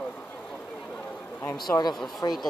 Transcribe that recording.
I'm sort of afraid that